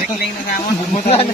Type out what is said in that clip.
Kling na samon.